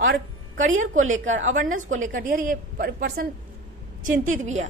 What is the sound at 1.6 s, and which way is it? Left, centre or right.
A woman's voice, right.